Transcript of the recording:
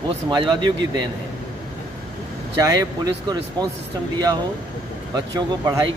वो समाजवादियों की देन है। चाहे पुलिस को रिस्पॉन्स सिस्टम दिया हो, बच्चों को पढ़ाई।